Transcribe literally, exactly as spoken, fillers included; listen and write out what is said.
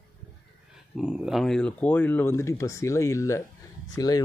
ஆனால் இதில் கோயிலில் வந்துட்டு இப்போ சிலை இல்லை. சிலை.